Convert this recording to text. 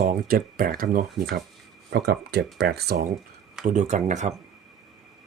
278 ครับเนาะนี่ครับเท่ากับ 782 ตัวเดียวกันนะครับ